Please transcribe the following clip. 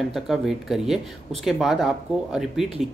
तक का वेट करिए। उसके बाद आपको रिपीट।